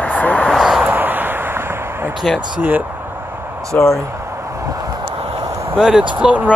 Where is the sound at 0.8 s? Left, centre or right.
Right.